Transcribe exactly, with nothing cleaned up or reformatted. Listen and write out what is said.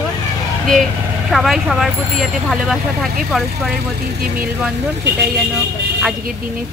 যে সবাই সবার প্রতি যাতে ভালোবাসা থাকে, পরস্পরের প্রতি যে মেলবন্ধন সেটাই যেন আজকের দিনে।